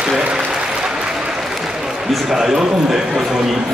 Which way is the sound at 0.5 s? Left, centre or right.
Centre.